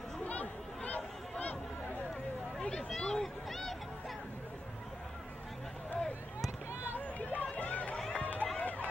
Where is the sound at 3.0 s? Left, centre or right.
Centre.